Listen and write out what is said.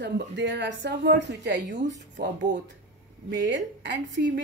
There are some words which are used for both male and female.